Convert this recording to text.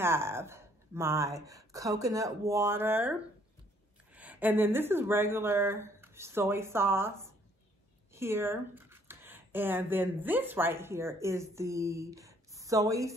Have my coconut water. And then this is regular soy sauce here. And then this right here is the soy